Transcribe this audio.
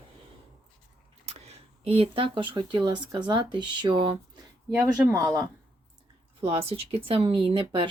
І також хотіла сказати, що я вже мала фласочки, це мій не перший.